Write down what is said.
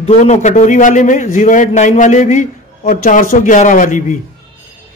दोनों कटोरी वाले में 089 वाले भी और 411 वाली भी।